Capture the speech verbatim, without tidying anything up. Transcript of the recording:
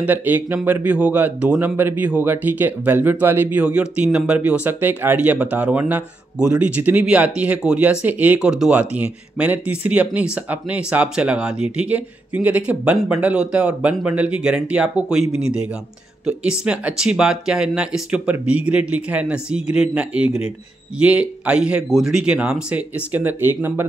अंदर एक नंबर भी होगा, दो नंबर भी होगा, ठीक है, वेलवेट वाली भी होगी और तीन नंबर भी हो सकता है। एक आइडिया बता रहा हूँ, वरना गोदड़ी जितनी भी आती है कोरिया से एक और दो आती हैं। मैंने तीसरी अपने हिसा, अपने हिसाब से लगा दी है, ठीक है, क्योंकि देखिए बंद बंडल होता है और बंद बंडल की गारंटी आपको कोई भी नहीं देगा। तो इसमें अच्छी बात क्या है, ना इसके ऊपर बी ग्रेड लिखा है, ना सी ग्रेड, ना ए ग्रेड। ये आई है गोदड़ी के नाम से। इसके अंदर एक नंबर।